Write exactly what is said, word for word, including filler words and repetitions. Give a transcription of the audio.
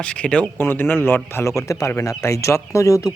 খেটেও কোনোদিনও লট ভালো করতে পারবে না। তাই যত্ন যেহেতু।